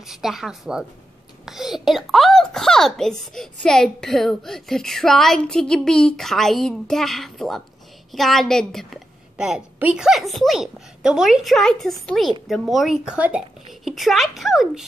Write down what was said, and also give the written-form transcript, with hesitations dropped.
To Heffalump. It all comes, said Pooh, to trying to be kind to Heffalump. He got into bed, but he couldn't sleep. The more he tried to sleep, the more he couldn't. He tried telling